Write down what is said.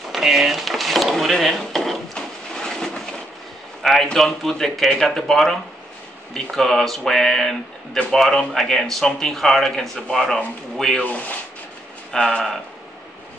And just put it in. I don't put the cake at the bottom because when the bottom, again, something hard against the bottom will